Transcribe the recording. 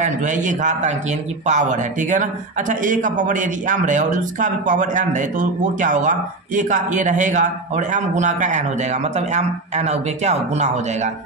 जो है ये घातांक यानी कि पावर है, ठीक है ना। अच्छा, ए का पावर यदि m रहे और उसका भी पावर n रहे तो वो क्या होगा, ए का ए रहेगा और m गुना का n हो जाएगा, मतलब m n में क्या गुना हो जाएगा।